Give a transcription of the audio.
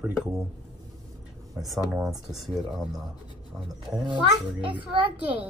Pretty cool. My son wants to see it on the pad. So we're It's working.